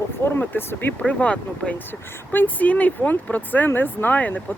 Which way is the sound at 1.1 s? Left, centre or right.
Centre.